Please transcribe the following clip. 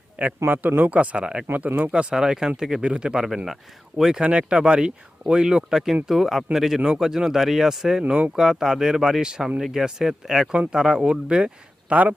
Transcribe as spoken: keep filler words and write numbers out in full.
একমাত্র নৌকা ছাড়া, একমাত্র নৌকা ছাড়া এখান থেকে বের হতে পারবেন না। ওইখানে একটা বাড়ি, ওই লোকটা কিন্তু আপনার এই যে নৌকার জন্য দাঁড়িয়ে আছে, নৌকা তাদের বাড়ির সামনে গেছে, এখন তারা উঠবে, তার।